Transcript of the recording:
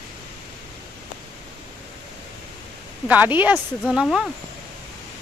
গাড়ি আসছে তো না মা?